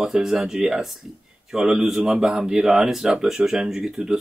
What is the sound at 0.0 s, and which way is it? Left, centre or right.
A man's voice, centre.